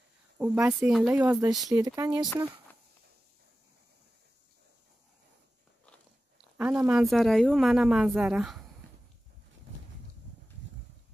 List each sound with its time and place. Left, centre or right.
0.4 s speech: centre
1.1 s speech: centre
6.6 s speech: centre